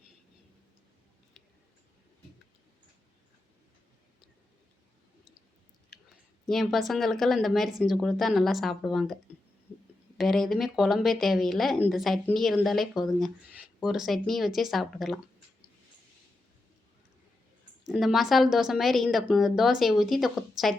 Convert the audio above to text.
என் பசங்களுக்கெல்லாம் இந்த மாதிரி செஞ்சு கொடுத்தா நல்லா சாப்பிடுவாங்க. வேறு எதுவுமே குழம்பே தேவையில்லை, இந்த சட்னி இருந்தாலே போதுங்க. ஒரு சட்னியை வச்சே சாப்பிட்டுக்கலாம். இந்த மசாலா தோசை மாதிரி இந்த தோசையை ஊற்றி இந்த.